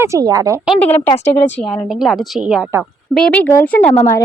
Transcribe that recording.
ചെയ്യാതെ എന്തെങ്കിലും ടെസ്റ്റുകൾ ചെയ്യാനുണ്ടെങ്കിൽ അത് ചെയ്യുക കേട്ടോ. ബേബി ഗേൾസിൻ്റെ അമ്മമാർ.